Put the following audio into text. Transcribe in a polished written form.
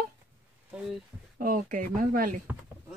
Sí. Ok, más vale.